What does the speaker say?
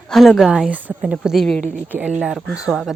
Hello guys, അപ്പം എന്റെ പുതിയ വീഡിയോയിലേക്ക് എല്ലാവർക്കും സ്വാഗതം.